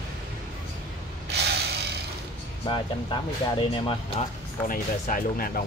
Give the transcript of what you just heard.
380k đi anh em ơi. Đó, con này về xài luôn nè, đồng.